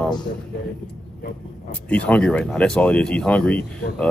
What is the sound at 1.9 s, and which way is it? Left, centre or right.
Speech, centre.